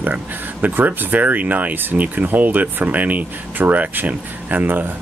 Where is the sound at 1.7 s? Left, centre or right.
Right.